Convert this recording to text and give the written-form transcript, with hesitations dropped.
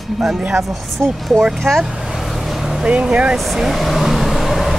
And we have a full pork head laying here, I see.